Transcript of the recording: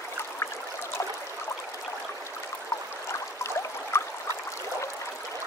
(no speech)